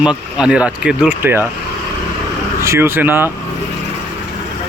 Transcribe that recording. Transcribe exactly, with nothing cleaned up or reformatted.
आणि राजकीयदृष्ट्या शिवसेना.